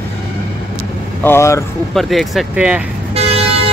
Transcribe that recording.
और ऊपर देख सकते हैं।